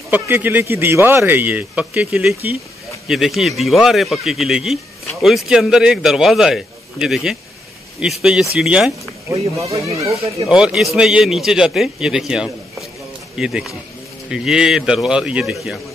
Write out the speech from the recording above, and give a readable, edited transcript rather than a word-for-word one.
पक्के किले की दीवार है ये, पक्के किले की, ये देखिए ये दीवार है पक्के किले की, और इसके अंदर एक दरवाज़ा है। ये देखिए इस पे ये सीढ़ियाँ हैं और इसमें ये नीचे जाते हैं। ये देखिए आप, ये देखिए ये दरवाज़ा, ये देखिए आप।